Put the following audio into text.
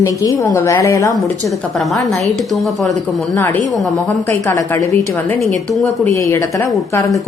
இன்னைக்கு உங்க வேலையெல்லாம் முடிச்சதுக்கு அப்புறமா நைட்டு தூங்க போறதுக்கு முன்னாடி உங்க முகம் கை காலை கழுவிட்டு வந்து நீங்க தூங்கக்கூடிய இடத்துல உட்கார்ந்து.